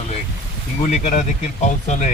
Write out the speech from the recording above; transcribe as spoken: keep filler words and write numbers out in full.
चालू आहे. हिंगोलीकडे देखील पाऊस चालू आहे.